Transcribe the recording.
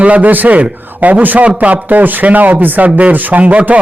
বাংলাদেশের অবসরপ্রাপ্ত সেনা অফিসারদের সংগঠন।